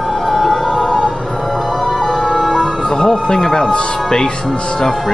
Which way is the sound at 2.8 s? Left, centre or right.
Centre.